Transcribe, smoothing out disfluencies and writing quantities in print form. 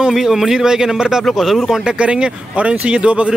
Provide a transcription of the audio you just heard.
मुनीर भाई के नंबर पे आप लोग ज़रूर कांटेक्ट करेंगे और इनसे ये दो बकरी।